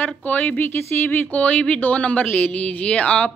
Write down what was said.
कोई भी किसी भी कोई भी दो नंबर ले लीजिए आप।